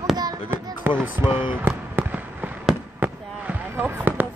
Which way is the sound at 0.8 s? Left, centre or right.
Right.